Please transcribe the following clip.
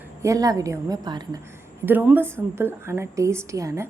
எல்லா வீடியோவுமே பாருங்கள். இது ரொம்ப சிம்பிள் ஆனால் டேஸ்டியான.